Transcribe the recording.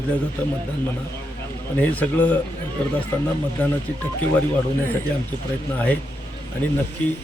जातं मतदान म्हणा, पण हे सगळं करत असताना मतदानाची टक्केवारी वाढवण्यासाठी आमचे प्रयत्न आहेत आणि नक्की.